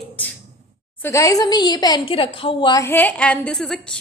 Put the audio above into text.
So guys, हमने ये पहन के रखा हुआ है and this is a